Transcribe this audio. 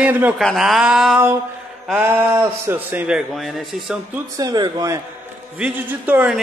Do meu canal. Ah, seu sem vergonha, né? Vocês são tudo sem vergonha. Vídeo de torneio.